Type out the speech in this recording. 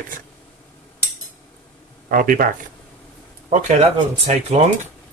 I'll be back. Okay, that doesn't take long.